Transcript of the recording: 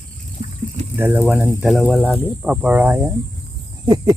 Dalawa ng dalawa lagi, Papa Ryan.